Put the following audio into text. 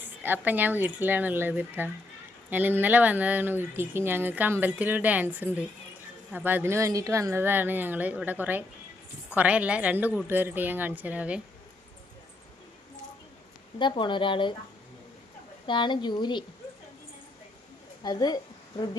അപ്പം ഞാൻ വീട്ടിലാണുള്ളത് കേട്ടോ. ഞാൻ ഇന്നലെ വന്നതാണ് വീട്ടിലേക്ക്. ഞങ്ങൾക്ക് അമ്പലത്തിലൊരു ഡാൻസ് ഉണ്ട്, അപ്പോൾ അതിന് വേണ്ടിയിട്ട് വന്നതാണ് ഞങ്ങൾ. ഇവിടെ കുറേ അല്ല, രണ്ട് കൂട്ടുകാരുണ്ട്. ഞാൻ കാണിച്ചു തരാവേ. ഇതാ പോണ ഒരാൾ, ഇതാണ് ജൂലി, അത് ഹൃതി.